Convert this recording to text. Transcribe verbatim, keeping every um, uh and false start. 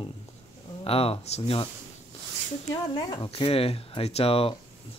ອ້າວ ສຸດຍອດ ສຸດຍອດແລ້ວ ໂອເຄ ໃຫ້ເຈົ້າ.